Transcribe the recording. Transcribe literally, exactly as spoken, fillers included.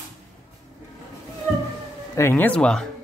Ej, niezła.